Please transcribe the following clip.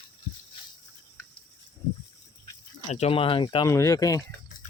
આ ચોમાસા કામનું છે કંઈ.